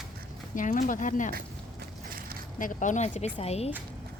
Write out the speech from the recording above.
ยังน้ำบ่ทันแล้ว ได้กระเป๋าหน่อยจะไปใส่